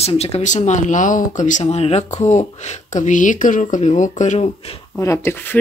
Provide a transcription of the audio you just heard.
समझे, कभी सामान लाओ, कभी सामान रखो, कभी ये करो, कभी वो करो। और आप देखो फिर।